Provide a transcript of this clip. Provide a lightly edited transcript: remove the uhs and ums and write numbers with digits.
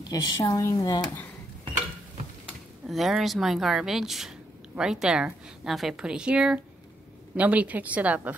Just showing that there is my garbage right there. Now if I put it here, nobody picks it up. If